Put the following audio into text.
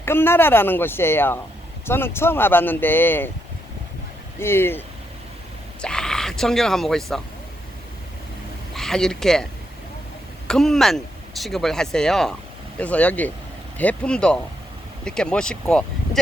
금나라라는 곳이에요. 저는 처음 와봤는데 이 쫙 전경 한번 보고 있어. 다 이렇게 금만 취급을 하세요. 그래서 여기 대품도 이렇게 멋있고 이제.